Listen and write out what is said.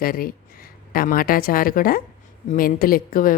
Curry. టమాటా చారు కూడా మెంతులు ఎక్కువ.